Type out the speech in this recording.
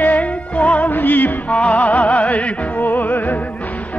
框里徘徊。